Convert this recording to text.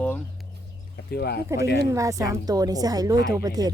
ม ก็ถือว่า ก็ได้ยินว่าสามตัวนี่สิให้รวยทั่วประเทศ